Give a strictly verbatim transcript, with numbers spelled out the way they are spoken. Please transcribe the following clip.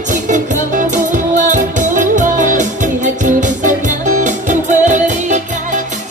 Kau buang-buang, lihat jurusan yang ku berikan.